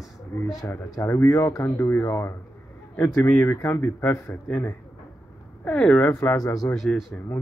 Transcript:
With each other. Charlie, we all can do it all. And to me, we can't be perfect, innit? Hey, Red Flags Association.